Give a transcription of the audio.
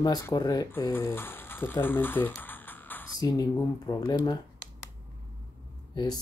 Más corre totalmente sin ningún problema. Es.